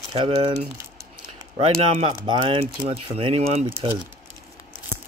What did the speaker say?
Kevin. Right now, I'm not buying too much from anyone because